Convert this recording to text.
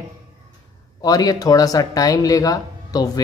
और ये थोड़ा सा टाइम लेगा, तो।